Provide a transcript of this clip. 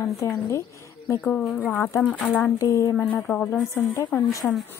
అంతే అండి. మీకు వాతం అలాంటి ఏమైనా ప్రాబ్లమ్స్ ఉంటే కొంచెం.